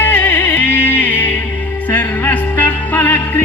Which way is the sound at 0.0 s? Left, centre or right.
Left.